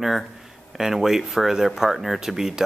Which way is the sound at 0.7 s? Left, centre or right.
Centre.